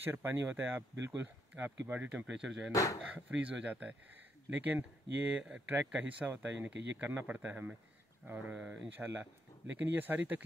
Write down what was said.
पानी होता है, आप बिल्कुल आपकी बॉडी टेम्परेचर जो है ना फ्रीज़ हो जाता है, लेकिन ये ट्रैक का हिस्सा होता है, यानी कि ये करना पड़ता है हमें और इंशाल्लाह। लेकिन ये सारी तकलीफ।